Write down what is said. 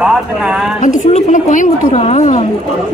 அது ஃபுல்லு போனால் கோயம்புத்தூரா?